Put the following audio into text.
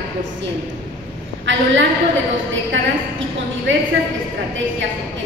Por ciento. A lo largo de 2 décadas y con diversas estrategias.